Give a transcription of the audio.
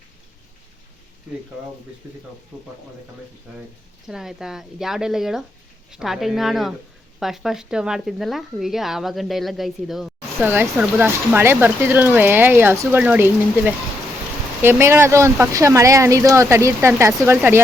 ಈ ಕಬಾಬ್ ಬಿಸಿ ಬಿಸಿ ಕಬಾಬ್ ಸೂಪರ್. ಒಳ್ಳೆ ಕಾಂಬಿನೇಷನ್ ಚೆನ್ನಾಗಿದೆ. ಚೆನ್ನಾಗಾಯ್ತಾ? ಇದು ಯಾವ ಡೈಲಾಗ್ ಹೇಳು? ಸ್ಟಾರ್ಟಿಂಗ್ ನಾನು ಫಸ್ಟ್ ಫಸ್ಟ್ ಮಾಡ್ತಿದ್ನಲ್ಲ ವೀಡಿಯೋ, ಆವಾಗಿನ ಡೈಲಾಗ್ ಗೈಸ್ ಇದು. ಸೊ ಗೈಸ್, ನೋಡ್ಬೋದು, ಅಷ್ಟು ಮಳೆ ಬರ್ತಿದ್ರು ಈ ಹಸುಗಳು ನೋಡಿ ಹಿಂಗೆ ನಿಂತಿವೆ. ಎಮ್ಮೆಗಳಾದ್ರೂ ಒಂದು ಪಕ್ಷ ಮಳೆ ಹನಿದು ತಡೆಯುತ್ತಂತೆ, ಹಸುಗಳು ತಡೆಯಲ್ಲ.